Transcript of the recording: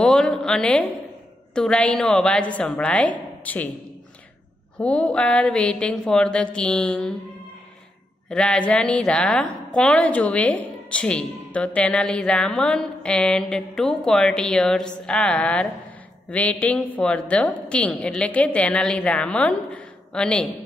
ઢોલ અને તુરાઈનો અવાજ સંભળાય છે. Who are waiting for the king? રાજાની રાહ કોણ જોવે છે? તો Tenali Raman and two courtiers are waiting for the king. એટલે કે તેનાલી રામન અને